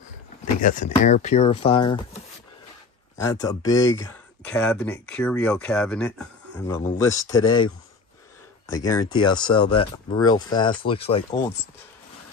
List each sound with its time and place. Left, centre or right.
0.6 s speech: left
8.7 s speech: centre